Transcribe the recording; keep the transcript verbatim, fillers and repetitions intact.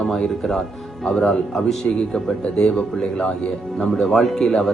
இருக்கிறார். அவரால் அபிஷேகிக்கப்பட்ட தேவ பிள்ளைகளாகிய நம்முடைய வாழ்க்கையில் அவர்.